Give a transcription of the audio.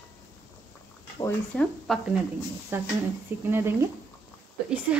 और इसे हम पकने देंगे, सिकने देंगे। तो इसे।